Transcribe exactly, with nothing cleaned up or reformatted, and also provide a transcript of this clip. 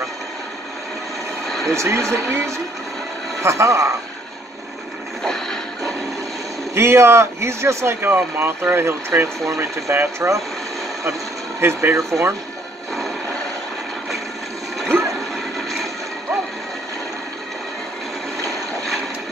Because he's the easy. Haha. He, uh, he's just like uh, Mothra. He'll transform into Battra, um, his bigger form. Oh.